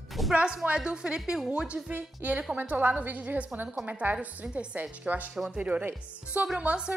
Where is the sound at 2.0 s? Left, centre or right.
Right.